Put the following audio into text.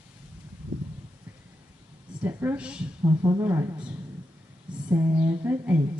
Step brush, half on the right. 7, 8.